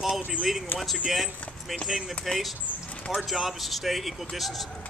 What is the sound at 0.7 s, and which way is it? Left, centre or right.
Speech, left.